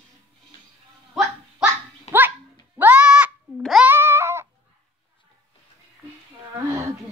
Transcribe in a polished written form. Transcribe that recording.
What? What? What? What? What?